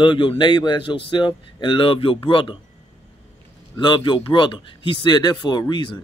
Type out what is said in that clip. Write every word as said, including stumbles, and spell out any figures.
Love your neighbor as yourself and love your brother. Love your brother. He said that for a reason.